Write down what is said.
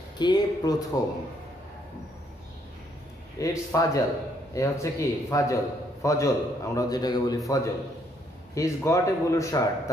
কে প্রথম? It's Fazal. এ হচ্ছে কি? ফাজল, ফজল, আমরা যেটাকে বলি Fazal. He's got a blue shirt.